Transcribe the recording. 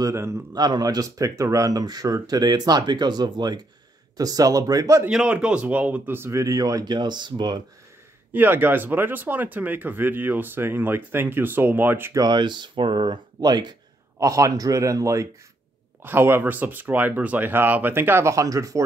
And I don't know, I just picked a random shirt today. It's not because of like to celebrate, but you know, it goes well with this video, I guess. But yeah, guys, but I just wanted to make a video saying like, thank you so much, guys, for like 100 and like however subscribers I have. I think I have 114.